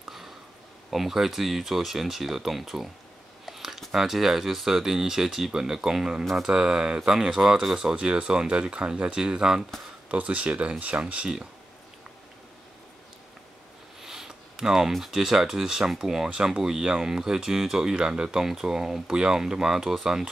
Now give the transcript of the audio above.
我们可以自己做选取的动作。那接下来就设定一些基本的功能。那在当你收到这个手机的时候，你再去看一下，其实它都是写得很详细。那我们接下来就是相簿哦，相簿一样，我们可以继续做预览的动作。不要，我们就把它做删除。